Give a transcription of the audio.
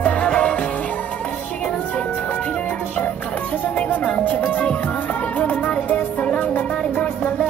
시간은 tick tock 필요해도 shortcut 찾아내고 난 잡았지 huh? 누구는 말해 that's so long 난 말이 noise my love.